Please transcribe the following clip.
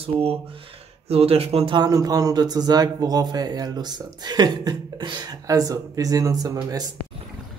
So der spontane Pano dazu sagt, worauf er eher Lust hat. Also, wir sehen uns dann beim Essen.